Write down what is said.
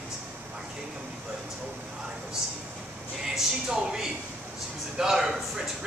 My K-Company buddy told me I ought to go see. And she told me she was the daughter of a French.